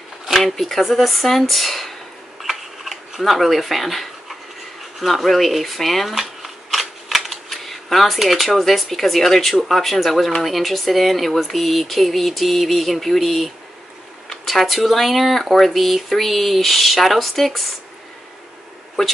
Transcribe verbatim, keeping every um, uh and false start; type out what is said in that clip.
And because of the scent, I'm not really a fan. I'm not really a fan. But honestly, I chose this because the other two options I wasn't really interested in. It was the K V D Vegan Beauty Tattoo Liner or the three Shadow Sticks, which